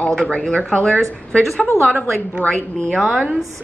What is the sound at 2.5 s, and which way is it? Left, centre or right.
Speech, centre.